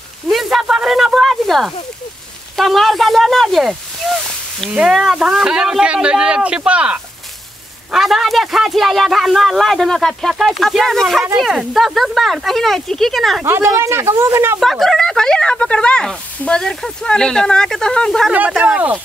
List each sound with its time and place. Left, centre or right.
0.3 s a sound: centre
0.7 s speech: centre
1.3 s a sound: centre
2.5 s a man's voice: centre
4.1 s a sound: centre
5.1 s speech: centre; by 7.0 s right
7.9 s a man's voice: centre
13.5 s speech: right
14.6 s speech: centre